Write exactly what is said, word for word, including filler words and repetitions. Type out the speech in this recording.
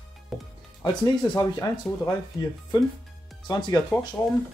Als nächstes habe ich eins, zwei, drei, vier, fünf zwanziger Torx-Schrauben.